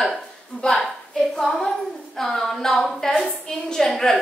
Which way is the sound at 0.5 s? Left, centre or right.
Centre.